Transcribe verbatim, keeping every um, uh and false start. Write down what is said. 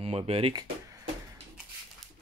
بارك.